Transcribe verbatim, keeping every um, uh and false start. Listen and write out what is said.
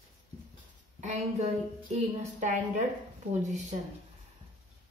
Angle in standard position.